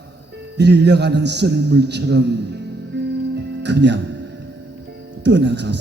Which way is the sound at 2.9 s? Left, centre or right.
Right.